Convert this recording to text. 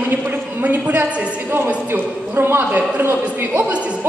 Маніпуляція свідомістю громади Тернопільської області з